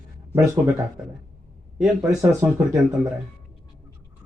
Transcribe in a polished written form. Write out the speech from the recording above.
ಬೆಳೆಸ್ಕೋಬೇಕಾಗ್ತದೆ. ಏನು ಪರಿಸರ ಸಂಸ್ಕೃತಿ ಅಂತಂದರೆ?